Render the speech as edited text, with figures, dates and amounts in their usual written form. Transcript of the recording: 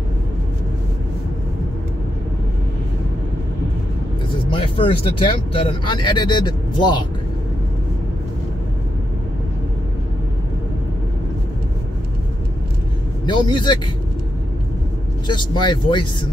This is my first attempt at an unedited vlog. No music, just my voice and